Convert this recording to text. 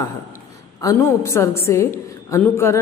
अनु उपसर्ग से अनुकरण।